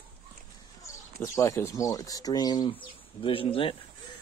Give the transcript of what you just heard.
This bike is more extreme version than that.